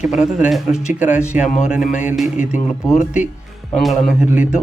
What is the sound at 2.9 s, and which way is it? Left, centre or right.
A man's voice, centre.